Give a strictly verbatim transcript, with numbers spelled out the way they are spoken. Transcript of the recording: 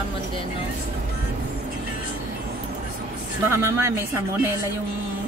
Salmon din, no? Baka mama may salmonella yung.